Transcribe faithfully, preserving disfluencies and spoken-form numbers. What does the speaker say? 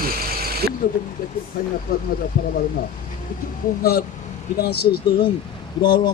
Değil mi bu milletin kaynaklarına ve paralarına? Bütün bunlar plansızlığın,